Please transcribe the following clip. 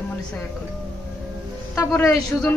মনে চায় এখন। তারপরে সুজন।